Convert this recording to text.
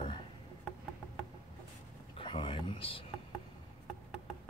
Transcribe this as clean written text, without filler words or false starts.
Crimes.